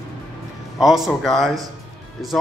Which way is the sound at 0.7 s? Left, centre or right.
Centre.